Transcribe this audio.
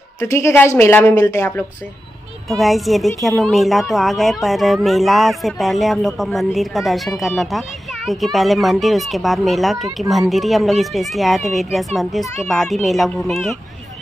तो ठीक है गाइज, मेला में मिलते हैं आप लोग से। तो गाइज़ ये देखिए हम लोग मेला तो आ गए, पर मेला से पहले हम लोग को मंदिर का दर्शन करना था, क्योंकि पहले मंदिर उसके बाद मेला, क्योंकि मंदिर ही हम लोग स्पेशली आए थे वेद व्यास मंदिर, उसके बाद ही मेला घूमेंगे।